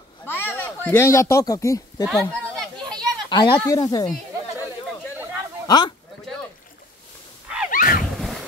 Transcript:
Bien, ya toca aquí. Allá tírense. ¿Ah?